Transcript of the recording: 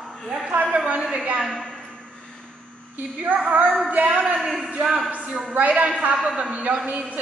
You have time to run it again. Keep your arm down on these jumps. You're right on top of them. You don't need to.